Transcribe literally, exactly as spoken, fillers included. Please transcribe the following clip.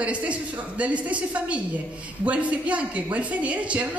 Delle stesse, delle stesse famiglie, guelfe bianche e guelfe nere, c'erano.